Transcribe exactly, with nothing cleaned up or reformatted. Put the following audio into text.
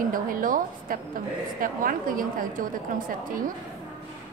Windows Hello step step មួយគឺយើងត្រូវចូលទៅក្នុង setting។